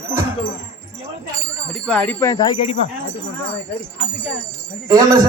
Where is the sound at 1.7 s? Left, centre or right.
Centre.